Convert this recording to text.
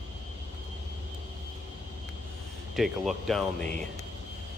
Take a look down the